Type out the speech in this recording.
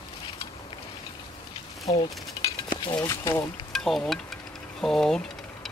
Hold, hold, hold, hold, hold.